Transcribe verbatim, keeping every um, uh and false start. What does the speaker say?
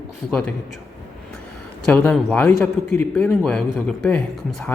구가 되겠죠. 자, 그 다음에 y좌표끼리 빼는 거야. 여기서 여기 빼. 그럼 사.